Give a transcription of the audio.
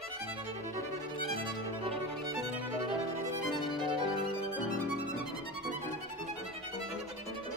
(no speech)